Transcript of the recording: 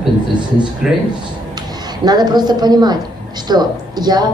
It's His grace. Надо просто понимать, что я